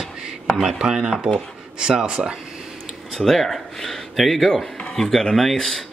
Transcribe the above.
In my pineapple salsa. So there you go. You've got a nice